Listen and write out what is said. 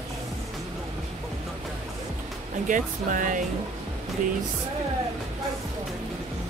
And get my base.